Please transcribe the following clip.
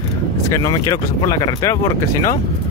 Es que no me quiero cruzar por la carretera porque si no,